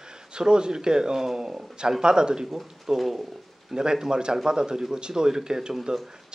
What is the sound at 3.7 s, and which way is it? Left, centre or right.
A man's voice, right.